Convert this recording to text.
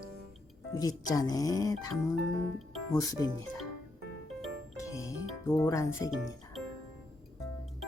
유리잔에 담은 모습입니다. 이렇게 노란색입니다.